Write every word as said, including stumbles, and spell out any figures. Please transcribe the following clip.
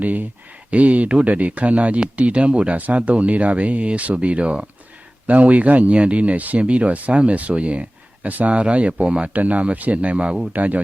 အေးတို့တည်းခန္ဓာကြီးတည်တံ့ဖို့ဒါစားသုံးနေတာပဲဆိုပြီးတော့ သံဝေဂဉာဏ်လေးနဲ့ရှင်ပြီးတော့စားမယ်ဆိုရင် အစာရရဲ့ပေါ်မှာတဏှာမဖြစ်နိုင်ပါဘူး။ ဒါကြောင့်